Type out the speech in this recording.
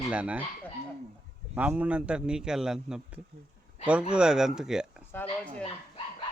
ఇలానా మామూలు నీకెళ్ళ అంత నొప్పి కొరుకుతుంది అది అందుకే.